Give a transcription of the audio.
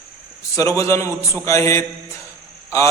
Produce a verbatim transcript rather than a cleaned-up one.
सर्वजण उत्सुक आहेत.